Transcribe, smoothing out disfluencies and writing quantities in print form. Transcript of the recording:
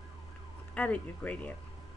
Edit your gradient.